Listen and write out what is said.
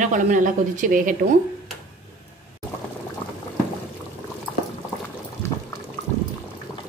குழம்பு நல்லா கொதித்து வேகட்டும்.